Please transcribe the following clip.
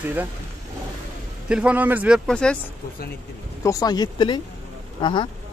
Telefon nomeringizni berib qo'ysangiz. 97. 97lik. Aha.